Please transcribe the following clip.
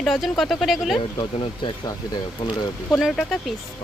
Dozen কত করে এগুলো? ডজন হচ্ছে 180 টাকা, 15 টাকা পিস। 15 টাকা পিস।